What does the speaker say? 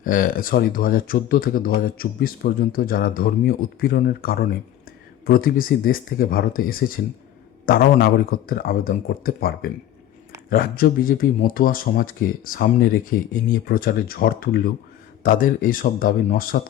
Sorry, 2014 থেকে 2024 পর্যন্ত যারা ধর্মীয় উৎপীড়নের কারণে প্রতিবেশী দেশ থেকে ভারতে এসেছেন, তারাও নাগরিকত্বের আবেদন করতে পারবেন। রাজ্য বিজেপি মতুয়া সমাজকে সামনে রেখে এ নিয়ে প্রচারে ঝড় তুললেও তাদের এইসব দাবি নস্যাৎ।